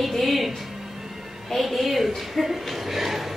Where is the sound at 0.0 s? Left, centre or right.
Centre.